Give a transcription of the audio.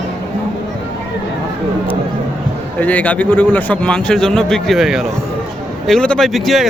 এই যে গাভী গরুগুলো সব মাংসের জন্য বিক্রি হয়ে গেল। এগুলো তো ভাই বিক্রি হয়ে গেছে।